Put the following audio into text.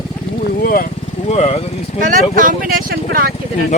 ಹೂವು ಹೂವು ಹೂವು. ಕಲರ್ ಕಾಂಬಿನೇಷನ್ ಕೂಡ ಹಾಕಿದ್ರೆ.